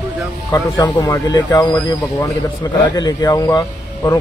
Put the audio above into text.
खाटू श्याम को घुमा के लेके आऊंगा जी, भगवान के दर्शन करा के लेके आऊंगा और।